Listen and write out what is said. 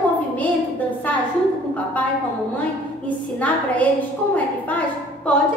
Movimento, dançar junto com o papai, com a mamãe, ensinar para eles como é que faz? Pode.